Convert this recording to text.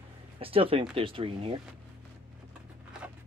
I still think there's three in here.